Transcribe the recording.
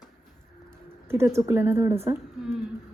तिथं चुकलं ना थोडंसं.